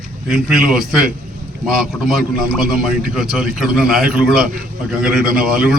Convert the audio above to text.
ఎంపీలు వస్తే మా కుటుంబానికి ఉన్న అనుబంధం, మా ఇంటికి వచ్చేవాళ్ళు. ఇక్కడున్న నాయకులు కూడా, మా గంగారెడ్డి అన్న వాళ్ళు కూడా.